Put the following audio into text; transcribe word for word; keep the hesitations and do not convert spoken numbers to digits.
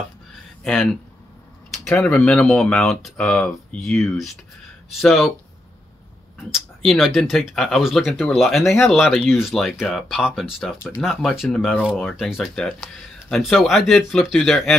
And kind of a minimal amount of used. So, you know, I didn't take, I, I was looking through a lot, and they had a lot of used like uh, pop and stuff, but not much in the metal or things like that. And so I did flip through there, and